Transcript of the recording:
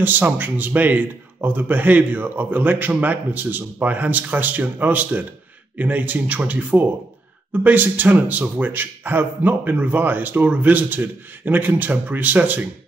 Assumptions made of the behavior of electromagnetism by Hans Christian Ørsted in 1824, the basic tenets of which have not been revised or revisited in a contemporary setting.